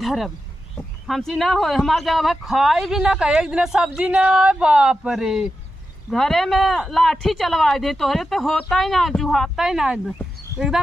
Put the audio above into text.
धरब। हमसे ना होए, हमार जगह भाई खाई भी ना का, एक दिन सब्जी ना आए, बाप रे। घरे में लाठी चलवाए दे, तोहरे तो होता ही ना, जुहाता ही ना एकदम।